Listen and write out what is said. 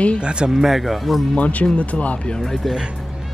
That's a mega. We're munching the tilapia right there.